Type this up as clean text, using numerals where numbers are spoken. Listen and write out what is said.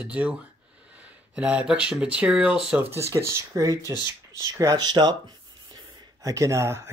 To do. And I have extra material, so if this gets scraped, just scratched up, I can